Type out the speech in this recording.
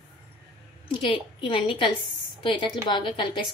ఇంకా ఇవన్నీ కలిసిపోయేటట్లు బాగా కలిపేసుకుందాం.